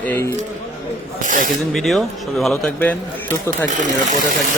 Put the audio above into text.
এই packaging video. সবাই ভালো থাকবেন, সুস্থ থাকবেন, নিরাপদে থাকবেন।